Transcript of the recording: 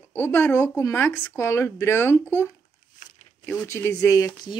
O Barocco Max Color branco, eu utilizei aqui.